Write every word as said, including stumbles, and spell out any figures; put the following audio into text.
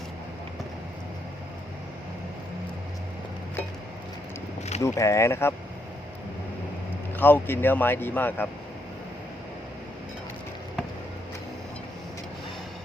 ดูแผลนะครับ เข้ากินเนื้อไม้ดีมากครับ